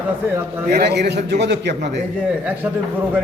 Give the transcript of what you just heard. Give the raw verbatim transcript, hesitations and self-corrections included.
আছে। এরা এর সাথে যোগাযোগ কি আপনাদের? এই যে একসাথে বড় গাড়ি।